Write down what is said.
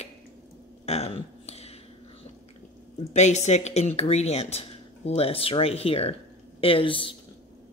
Basic ingredient list right here is